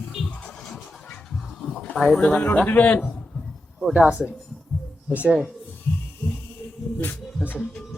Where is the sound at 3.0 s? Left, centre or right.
Centre.